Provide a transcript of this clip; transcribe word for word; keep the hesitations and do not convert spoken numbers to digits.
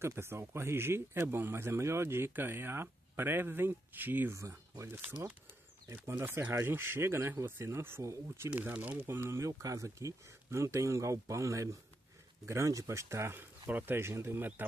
Pessoal, corrigir é bom, mas a melhor dica é a preventiva. Olha só, é quando a ferragem chega, né? Você não for utilizar logo, como no meu caso aqui, não tem um galpão, né, grande para estar protegendo o metal.